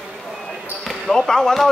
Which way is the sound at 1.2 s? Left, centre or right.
Centre.